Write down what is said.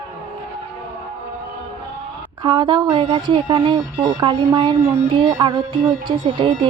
খাওয়া দাওয়া হয়ে গেছে। এখানে কালী মায়ের মন্দিরে আরতি হচ্ছে, সেটাই।